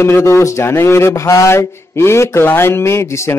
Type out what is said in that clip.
मेरे दोस्त, जानेंगे मेरे भाई एक लाइन में, जिसे।